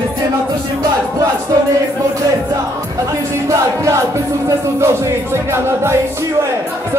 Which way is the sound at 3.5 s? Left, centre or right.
Right.